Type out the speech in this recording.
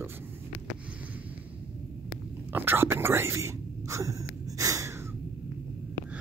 I'm dropping gravy.